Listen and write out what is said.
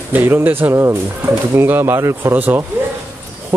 네, 이런 데서는 누군가 말을 걸어서.